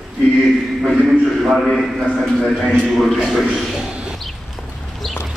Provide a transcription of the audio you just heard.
I będziemy przeżywali następne części uroczystości.